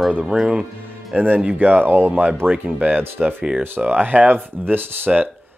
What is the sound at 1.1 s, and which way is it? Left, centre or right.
Speech, right.